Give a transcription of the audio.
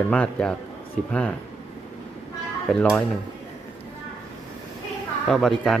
มาตรจาก 15 เป็น101ก็บริการ